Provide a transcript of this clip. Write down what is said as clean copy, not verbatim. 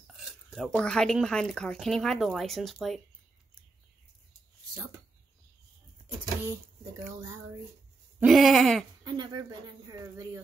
We're hiding behind the car. Can you hide the license plate? Sup? It's me, the girl Valerie. I've never been in her video.